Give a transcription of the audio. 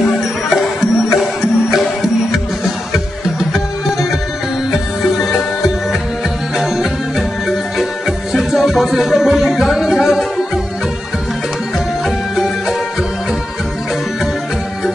ชื่นชอบขอเสียงปรบมืออีกครั้งนึงครับ